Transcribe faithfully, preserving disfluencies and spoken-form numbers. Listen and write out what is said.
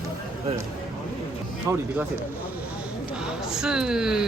네. 가을이 네가 하세요. 스.